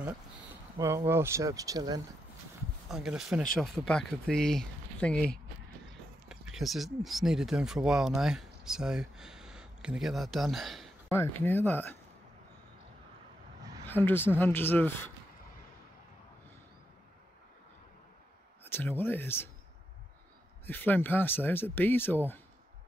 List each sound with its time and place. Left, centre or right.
0.7 s speech: centre
2.9 s speech: centre
13.8 s speech: centre
18.6 s speech: centre
20.6 s speech: centre